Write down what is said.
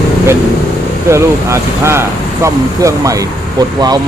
เป็นเครื่องลูก R15 ซ่อมเครื่องใหม่ปลดวาล์ว